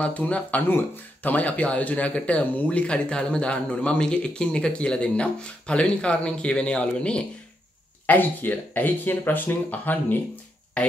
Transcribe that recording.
තුන අනුව තමයි අපි ආයෝජනයකට මූලික අඩිතාලම දාන්න ඕනේ. මම මේක එකින් එක කියලා දෙන්නම්. පළවෙනි කාරණෙන් කියවෙන්නේ යාළුවනේ ඇයි කියලා. ඇයි කියන ප්‍රශ්නෙන් අහන්නේ.